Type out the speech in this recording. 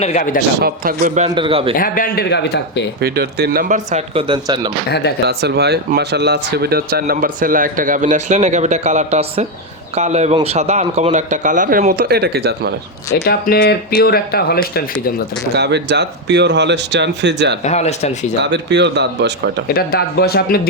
গাবি দেখাবো। সব থাকবে ব্যান্ডের গাবি। হ্যাঁ, ব্যান্ডের গাবি থাকবে। ভিডিওর 3 নাম্বার, সাইড করে দেন 4 নাম্বার। হ্যাঁ, দেখেন। রাসেল ভাই, মাশাআল্লাহ, আজকে ভিডিওর 4 নাম্বার ছেলে একটা গাবি নিয়ে আসলেন। এই গাবিটা কালারটা আছে কালো এবং সাদা, আনকমন একটা কালারের মতো। এটা কি জাত মানে? এটা আপনার পিওর একটা হলস্টাইন ফ্রিজিয়ান জাতের গাবি। গাবির জাত পিওর হলস্টাইন ফ্রিজিয়ান। হ্যাঁ, হলস্টাইন ফ্রিজিয়ান। গাবির পিওর দাঁত বয়স কয়টা? এটা দাঁত বয়স আপনি।